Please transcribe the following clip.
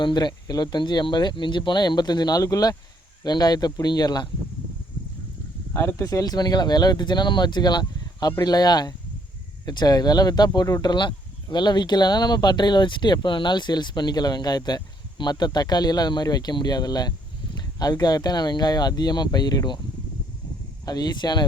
வந்துடும். 75 80 மிஞ்சி போனால் 85 நாளுக்குள்ளே வெங்காயத்தை பிடுங்கிடலாம். அறுத்து சேல்ஸ் பண்ணிக்கலாம். விலை விற்றுச்சுன்னா நம்ம வச்சுக்கலாம். அப்படி இல்லையா சரி விலை விற்றா போட்டு விட்டுறலாம். விலை விற்கலைன்னா நம்ம பட்டறையில் வச்சுட்டு எப்போ வேணாலும் சேல்ஸ் பண்ணிக்கலாம் வெங்காயத்தை. மற்ற தக்காளியெல்லாம் அது மாதிரி வைக்க முடியாதுல்ல. அதுக்காகத்தான் நான் வெங்காயம் அதிகமாக பயிரிடுவோம். அது ஈஸியான.